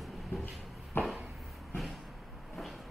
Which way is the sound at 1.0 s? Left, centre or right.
Left.